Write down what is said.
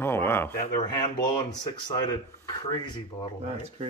Oh, wow. Yeah, they were hand-blown, six-sided, crazy bottle. That's crazy.